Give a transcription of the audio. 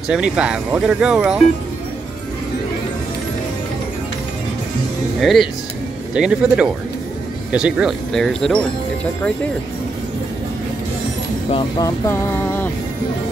75. Look at her go, y'all. There it is. Taking it for the door. Because it really, there's the door. It's like right there. Bum, bum, bum.